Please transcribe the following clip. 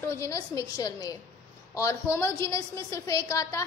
Heterogeneous mixture में। और homogeneous में सिर्फ एक आता।